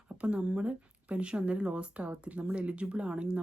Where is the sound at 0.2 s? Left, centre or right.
Right.